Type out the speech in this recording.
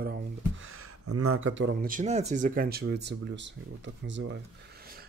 Раунда, на котором начинается и заканчивается блюз, его так называют.